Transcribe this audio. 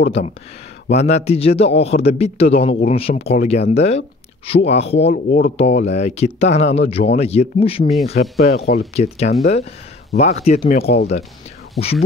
Ko'rdim. Va natijada oxirida bitta dona urinishim qolganda shu ahvol, o'rtoqlar. Kitanani joni 70 000 HP qolib ketganda vaqt yetmay qoldi. Ushbu.